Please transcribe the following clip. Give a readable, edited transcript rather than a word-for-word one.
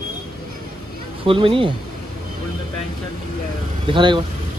Full में नहीं है? फुल में पैंट शर्ट मिल जाएगा। दिखाना एक बार।